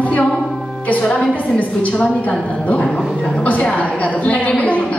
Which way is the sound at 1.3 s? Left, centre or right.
Left.